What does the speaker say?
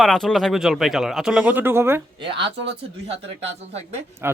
আর আঁচলটা থাকবে জলপাই কালার। আঁচলটা কতটুকু হবে? এর আঁচল হচ্ছে দুই হাতের একটা আঁচল থাকবে।